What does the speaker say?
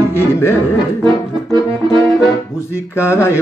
Muzika.